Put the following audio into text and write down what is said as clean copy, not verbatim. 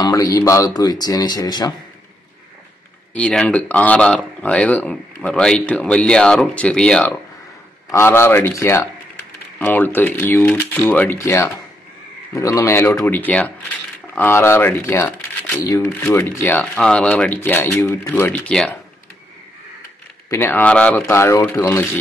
നമ്മൾ ഈ ഭാഗത്ത് വെച്ചതിന് ശേഷം ഈ രണ്ട് RR, അതായത് റൈറ്റ് വലിയ ആറും ചെറിയ ആറും, RR അടിക്കുക, മുകളിലത്ത് U2 അടിക്കുക, എന്നിട്ടൊന്ന് മേലോട്ട് പിടിക്കുക, RR അടിക്കുക, U2 അടിക്കുക, RR അടിക്കുക, U2 അടിക്കുക, പിന്നെ RR താഴോട്ട് ഒന്ന് ചെയ്യുക.